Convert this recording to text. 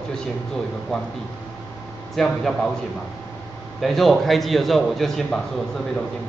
就先做一个关闭，这样比较保险嘛。等于说我开机的时候，我就先把所有设备都先。